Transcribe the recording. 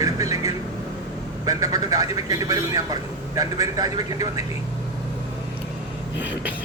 എടുത്തില്ലെങ്കിൽ ബന്ധപ്പെട്ട് രാജിവെക്കേണ്ടി വരുമെന്ന് ഞാൻ പറഞ്ഞു. രണ്ടുപേരും രാജിവെക്കേണ്ടി വന്നില്ലേ?